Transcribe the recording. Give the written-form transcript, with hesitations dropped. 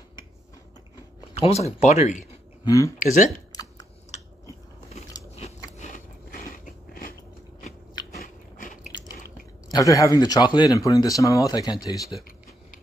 Almost like buttery. Hmm? Is it? After having the chocolate and putting this in my mouth, I can't taste it.